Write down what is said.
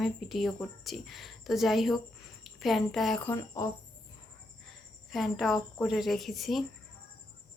আমি ভিডিও করছি। তো যাই হোক, ফ্যানটা এখন অফ, ফ্যানটা অফ করে রেখেছি।